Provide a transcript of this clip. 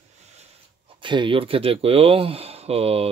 오케이, 이렇게 됐고요.